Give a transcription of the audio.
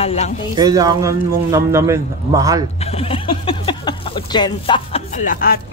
Lang. Kailangan mong namnamin. Mahal. 80 lahat.